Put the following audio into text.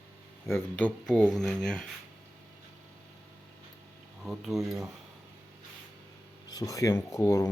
Як доповнення годую сухим кормом.